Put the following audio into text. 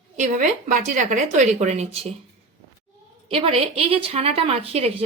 এভাবে বাটির আকারে তৈরি করে নিচ্ছি। এবারে এই যে ছানাটা মাখিয়ে রেখেছি।